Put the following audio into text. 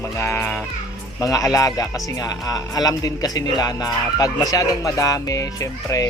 Mga alaga kasi nga alam din kasi nila na pag masyadong madami, syempre.